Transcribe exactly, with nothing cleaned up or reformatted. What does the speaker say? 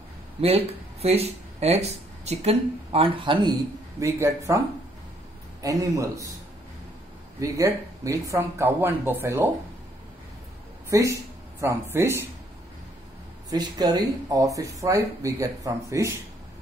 Milk, fish, eggs, chicken and honey we get from animals. We get milk from cow and buffalo, fish from fish, fish curry or fish fry we get from fish.